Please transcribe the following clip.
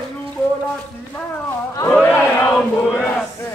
Oya ya ombola.